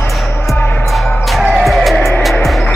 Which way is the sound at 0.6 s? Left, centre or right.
Left.